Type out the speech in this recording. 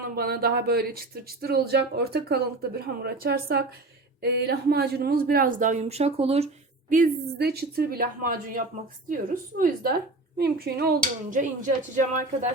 Bana daha böyle çıtır çıtır olacak. Orta kalınlıkta bir hamur açarsak lahmacunumuz biraz daha yumuşak olur. Biz de çıtır bir lahmacun yapmak istiyoruz. O yüzden mümkün olduğunca ince açacağım arkadaşlar.